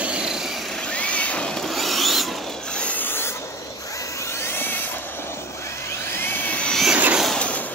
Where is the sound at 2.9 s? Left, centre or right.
Left.